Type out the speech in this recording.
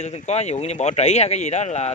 có ví dụ như bọ trĩ hay cái gì đó là.